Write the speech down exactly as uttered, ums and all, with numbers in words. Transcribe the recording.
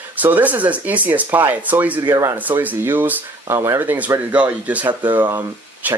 So this is as easy as pie. It's so easy to get around. It's so easy to use. Uh, when everything is ready to go, you just have to um, check.